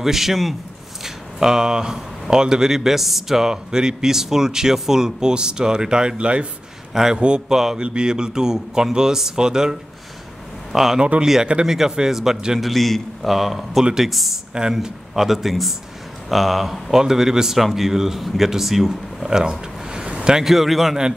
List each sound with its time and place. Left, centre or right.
0.0 s a man's voice: centre; by 6.4 s right
6.9 s a man's voice: centre
7.2 s a man's voice: right
7.4 s speech: centre
7.8 s a man's voice: right; by 14.4 s centre
14.5 s a man's voice: centre
16.9 s speech: centre
20.5 s a man's voice: centre